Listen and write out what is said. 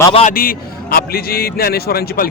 बाबा, आधी आपली जी ज्ञानेश्वरांची पालखी.